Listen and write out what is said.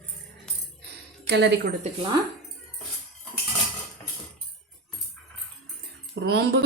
கிளறி கொடுத்துக்கலாம். ரொம்ப.